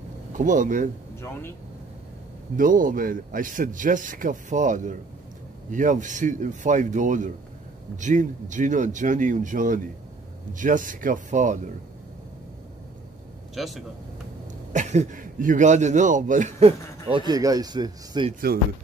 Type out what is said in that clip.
Come on, man. Joni? No, man. I said Jessica father. You have five daughters. Jean, Gina, Jenny, and Johnny. Jessica father. Jessica. You gotta know, but okay, guys, stay tuned.